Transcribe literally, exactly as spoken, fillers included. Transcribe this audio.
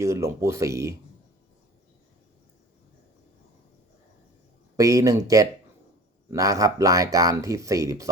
ยืนหลวงปู่ศรี ปีหนึ่งเจ็ด นะครับ รายการที่สี่สิบสอง